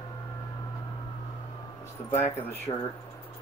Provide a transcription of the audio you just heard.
It's the back of the shirt.